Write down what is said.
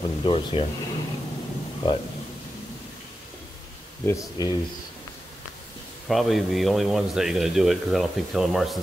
Open the doors here, but this is probably the only ones that you're going to do it, because I don't think Taylor Morrison's